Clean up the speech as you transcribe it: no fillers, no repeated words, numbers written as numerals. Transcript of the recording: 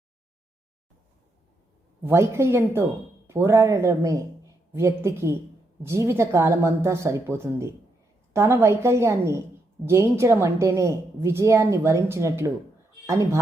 వైకల్యంతో పోరాడడమే వ్యక్తికి జీవిత కాలమంతా సరిపోతుంది. తన వైకల్యాన్ని జయించడం అంటేనే విజయాన్ని వరించినట్లు అని.